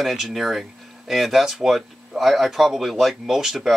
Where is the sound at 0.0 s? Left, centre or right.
Centre.